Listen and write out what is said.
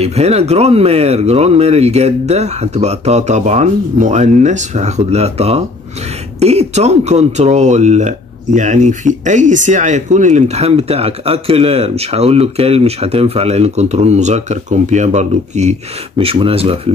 هنا grand-mère، grand-mère الجدة هتبقى ta طبعا مؤنث، فهاخد لها ta. Est ton contrôle؟ يعني في اي ساعة يكون الامتحان بتاعك؟ À quelle heure، مش هقول له quelle، مش هتنفع لأن contrôle مذكر، combien برضو qui مش مناسبة في.